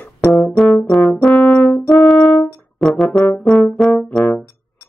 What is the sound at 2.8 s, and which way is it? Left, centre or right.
Brass instrument, centre.